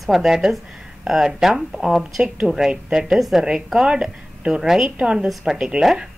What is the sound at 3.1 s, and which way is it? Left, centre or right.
Speech, centre.